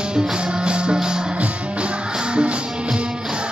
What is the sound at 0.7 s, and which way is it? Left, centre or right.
Music, centre.